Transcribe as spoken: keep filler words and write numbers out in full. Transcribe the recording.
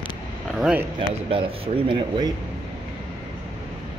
All right, that was about a three minute wait.